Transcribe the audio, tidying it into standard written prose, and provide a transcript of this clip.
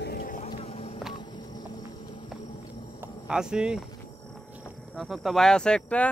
আসি, তো ভাই আছে একটা।